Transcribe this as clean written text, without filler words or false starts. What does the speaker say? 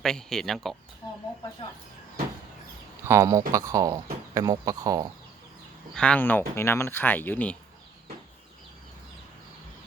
ไปเฮ็ดหยังเกาะ ห่อหมกปลาช่อน ห่อหมกปลาข่อ ไปหมกปลาข่อ ฮังนกนี่นะมันไข่อยู่นี่